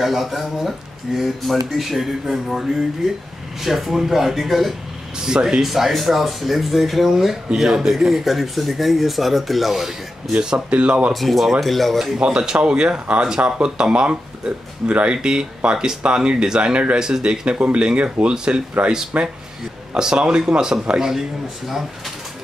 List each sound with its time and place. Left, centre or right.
0.0 s speech: centre
3.6 s speech: centre
5.2 s speech: centre
5.7 s speech: centre
10.7 s speech: right
11.1 s speech: centre
12.3 s speech: centre